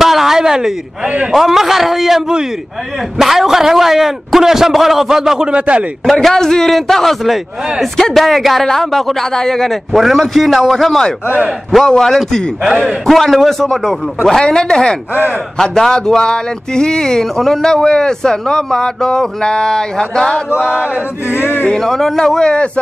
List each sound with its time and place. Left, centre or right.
0.0 s a sound: centre
1.0 s a man's voice: right
1.3 s a man's voice: centre
6.0 s speech: centre
12.6 s a man's voice: centre
13.0 s speech: centre
20.6 s a man's voice: centre
21.4 s speech: left
21.6 s speech: centre